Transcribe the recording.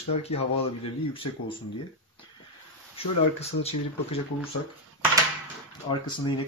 Ki hava alabilirliği yüksek olsun diye. Şöyle arkasını çevirip bakacak olursak arkasında yine